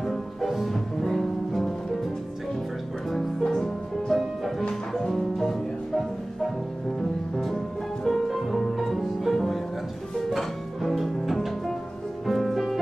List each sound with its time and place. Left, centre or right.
0.0 s music: centre
3.4 s music: left
4.1 s music: centre
8.0 s music: centre
8.5 s music: centre